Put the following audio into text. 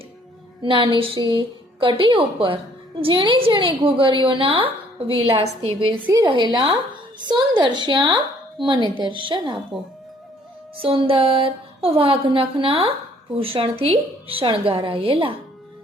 નાની શ્રી કટી ઉપર ઝીણી ઝીણી ઘૂઘરીઓના વિલાસથી વિલસી રહેલા સુંદર શ્યામ, મને દર્શન આપો. સુંદર વાઘનખના ભૂષણથી શણગારાયેલા.